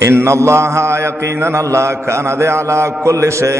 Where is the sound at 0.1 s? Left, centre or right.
Right.